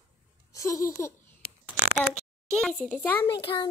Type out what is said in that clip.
Okay, so the salmon.